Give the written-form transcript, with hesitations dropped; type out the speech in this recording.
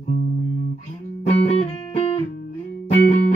(no speech)